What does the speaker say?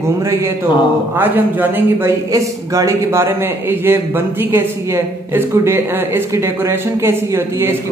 घूम रही है। तो आज हम जानेंगे भाई इस गाड़ी के बारे में, ये बनती कैसी है, इसकी डेकोरेशन कैसी होती है, इसकी।